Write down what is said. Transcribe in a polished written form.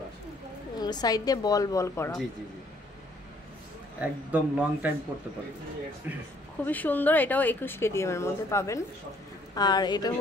Side দিয়ে বল বল করা। জি জি জি, একদম লং টাইম পড়তে পারবে। খুবই সুন্দর। এটাও 21 কেডিএম এর মধ্যে পাবেন। আর এটা।